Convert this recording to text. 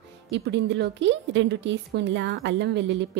ఇప్పుడు ఇందులోకి 2 టీ స్పూన్ల అల్లం వెల్లుల్లి.